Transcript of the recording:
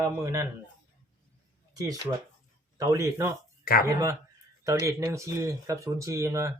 มื้อนั้นที่สวดเตารีดเนาะ ครับ เห็นว่าเตารีด14กับ04เห็นว่า